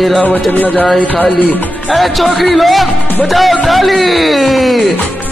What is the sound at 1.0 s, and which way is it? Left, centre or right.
Music, left.